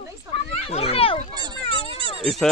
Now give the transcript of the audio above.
Isso.